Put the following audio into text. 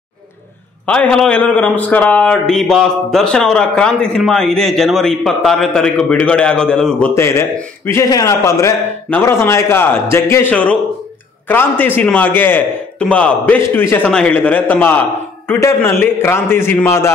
Hi hello ಎಲ್ಲರಿಗೂ ನಮಸ್ಕಾರ. D boss Darshan ಅವರ ಕ್ರಾಂತಿ ಸಿನಿಮಾ ಇದೇ ಜನವರಿ 26ನೇ ತಾರೀಕು ಬಿಡುಗಡೆ ಆಗೋದು ಎಲ್ಲರಿಗೂ ಗೊತ್ತೇ ಇದೆ. ವಿಶೇಷ ಏನಪ್ಪ ಅಂದರೆ, ನವರಸ ನಾಯಕ ಜಗ್ಗೇಶ್ ಅವರು ಕ್ರಾಂತಿ ಸಿನಿಮಾಗೆ ತುಂಬ ಬೆಸ್ಟ್ ವಿಶೇಷನ ಹೇಳಿದ್ದಾರೆ. ತಮ್ಮ ಟ್ವಿಟರ್ನಲ್ಲಿ ಕ್ರಾಂತಿ ಸಿನಿಮಾದ.